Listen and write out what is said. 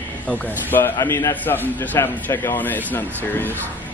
Okay. But I mean, that's something, just have them check on it. It's nothing serious.